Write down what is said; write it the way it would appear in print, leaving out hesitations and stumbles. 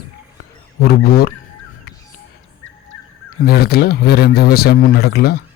ஒரு போர். இந்த இடத்துல வேறு எந்த விவசாயமும் நடக்கலை.